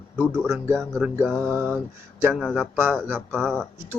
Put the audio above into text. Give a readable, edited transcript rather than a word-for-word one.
Duduk renggang-renggang, jangan rapat-rapat. Itu.